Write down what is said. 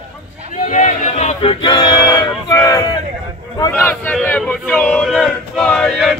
Wir werden dafür kämpfen und lassen Emotionen freien.